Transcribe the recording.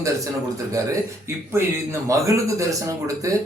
தரிசனம் கொடுத்துருக்காரு. இப்போ இந்த மகளுக்கு தரிசனம் கொடுத்து.